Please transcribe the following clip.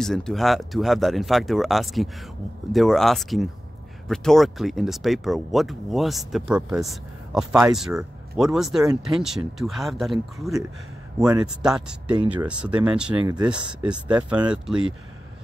To have that. In fact, they were asking rhetorically in this paper, what was the purpose of Pfizer? What was their intention to have that included when it's that dangerous? So they're mentioning this is definitely